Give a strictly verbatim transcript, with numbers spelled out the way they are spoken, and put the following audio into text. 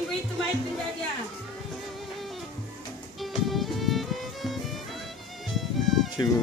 Itu main dia. Two.